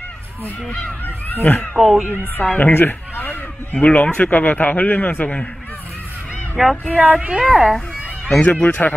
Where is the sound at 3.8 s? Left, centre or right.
Left.